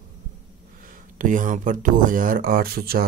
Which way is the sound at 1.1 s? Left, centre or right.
Right.